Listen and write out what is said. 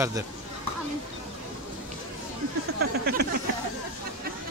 Verdi.